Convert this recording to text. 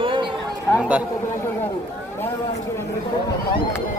అంతా.